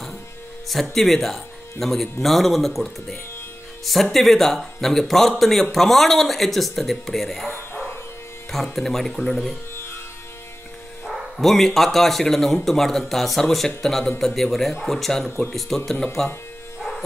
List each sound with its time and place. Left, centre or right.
0.7 s speech: centre
7.4 s bow-wow: left
8.7 s speech: centre
11.1 s speech: centre